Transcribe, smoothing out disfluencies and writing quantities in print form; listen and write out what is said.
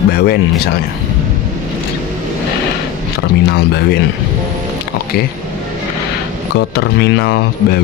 Bawen misalnya. Terminal Bawen. Oke. Ke Terminal Bawen.